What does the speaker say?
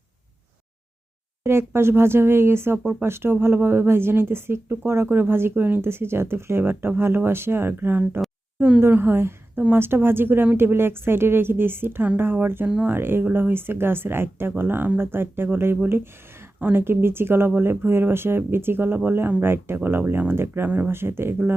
এক পাশ ভাজা হয়ে গেছে, অপর পাশটাও ভালোভাবে ভেজে নিতেছি। একটু কড়া করে ভাজি করে নিতেছি যাতে ফ্লেভারটা ভালো আসে আর ঘ্রাণটাও সুন্দর হয়। তো মাছটা ভাজি করে আমি টেবিলে এক সাইডে রেখে দিয়েছি ঠান্ডা হওয়ার জন্য। আর এগুলো হয়েছে গাছের আইট্টা কলা, আমরা তো আইট্টা কলাই বলি, অনেকে বিচি কলা বলে, ভুঁইয়ের ভাষায় বিচি কলা বলে, আমরা আইট্টা কলা বলি আমাদের গ্রামের ভাষায়। তো এগুলো।